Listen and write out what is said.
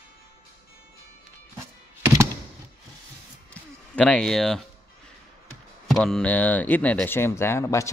Cái này còn ít này để cho em giá là 300.